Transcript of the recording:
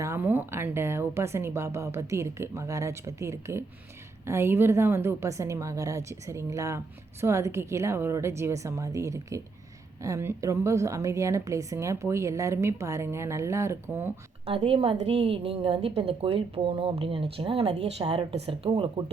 கிராமம் அண்டு உபாசனி பாபாவை பற்றி இருக்குது, மகாராஜ் பற்றி இருக்குது. இவர் தான் வந்து உபாசனி மகாராஜ், சரிங்களா? ஸோ அதுக்கு கீழே அவரோட ஜீவசமாதி இருக்குது. ரொம்ப அமைதியான பிளேஸுங்க. போய் எல்லாருமே பாருங்கள், நல்லாயிருக்கும். அதே மாதிரி நீங்கள் வந்து இப்போ இந்த கோயில் போகணும் அப்படின்னு நினச்சிங்கன்னா அங்கே நிறைய ஷேர் ஆட்டோஸ் இருக்குது, உங்களை கூப்பிட்டு.